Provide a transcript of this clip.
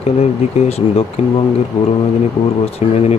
বিকেলের দিকে দক্ষিণবঙ্গের পূর্ব মেদিনীপুর, পশ্চিম মেদিনীপুর।